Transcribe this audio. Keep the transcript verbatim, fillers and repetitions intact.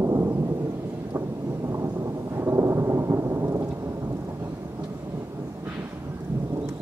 (no speech)